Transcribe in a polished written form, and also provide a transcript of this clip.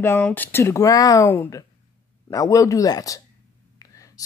Down to the ground. Now we'll do that.